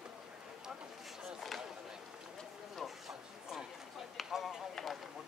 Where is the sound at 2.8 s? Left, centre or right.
Centre.